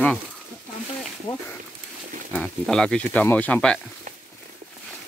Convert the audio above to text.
Sampai, bos. Nah, bentar lagi sudah mau sampai.